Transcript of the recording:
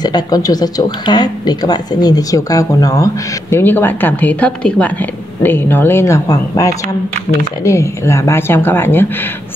Sẽ đặt con chuột ra chỗ khác để các bạn sẽ nhìn thấy chiều cao của nó. Nếu như các bạn cảm thấy thấp thì các bạn hãy để nó lên là khoảng 300. Mình sẽ để là 300 các bạn nhé.